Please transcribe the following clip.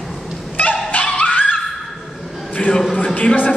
Pero, ¿por qué ibas a